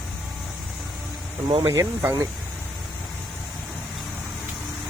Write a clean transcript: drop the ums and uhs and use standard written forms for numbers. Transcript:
มันมองไม่เห็นฝั่งนี้